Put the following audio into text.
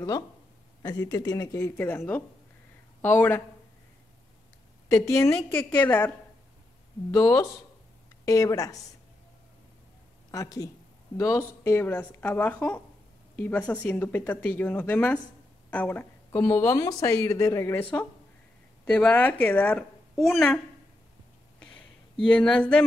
Así te tiene que ir quedando. Ahora, te tiene que quedar dos hebras. Aquí, dos hebras abajo y vas haciendo petatillo en los demás. Ahora, como vamos a ir de regreso, te va a quedar una. Y en las demás